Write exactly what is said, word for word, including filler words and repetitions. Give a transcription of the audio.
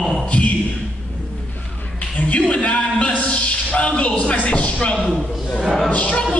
Here. And you and I must struggle. Somebody say struggle. Struggle.